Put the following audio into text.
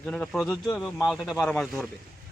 জন্য এটা প্রযোজ্য এবং মালটা এটা 12 মাস ধরবে।